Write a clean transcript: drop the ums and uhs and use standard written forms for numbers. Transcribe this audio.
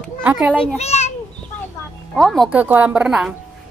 Oke, lainnya. Oh, mau ke kolam berenang.